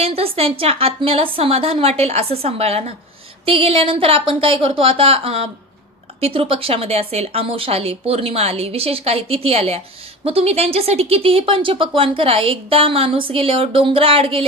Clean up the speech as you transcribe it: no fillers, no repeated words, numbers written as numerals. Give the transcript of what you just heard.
पर्यंतच त्यांच्या आत्म्याला समाधान वाटेल असं सांभाळा ना. ते गेल्यानंतर आपण काय करतो आता, पितृपक्षामध्ये असेल, अमोश आली, पौर्णिमा आली, विशेष काही तिथी आल्या, मग तुम्ही त्यांच्यासाठी कितीही पंचपक्वान करा, एकदा माणूस गेल्यावर डोंगराआड गेले.